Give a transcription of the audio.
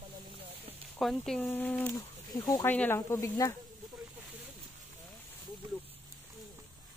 Konting hukay na lang, tubig na.